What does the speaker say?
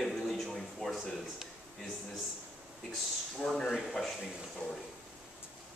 Really join forces is this extraordinary questioning of authority.